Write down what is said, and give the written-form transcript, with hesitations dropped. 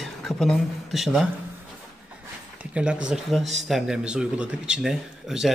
Kapının dışına Teknolak zırhlı sistemlerimizi uyguladık. İçine özel